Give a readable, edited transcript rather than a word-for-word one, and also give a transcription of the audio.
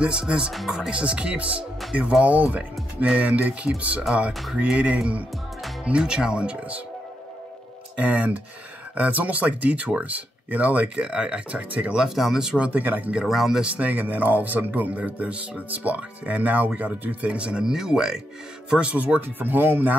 This crisis keeps evolving and it keeps creating new challenges. And it's almost like detours, you know, like I take a left down this road thinking I can get around this thing, and then all of a sudden, boom, it's blocked. And now we got to do things in a new way. First was working from home.